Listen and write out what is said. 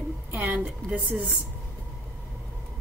And this is